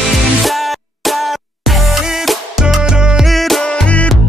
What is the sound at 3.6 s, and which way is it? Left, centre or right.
Music, centre.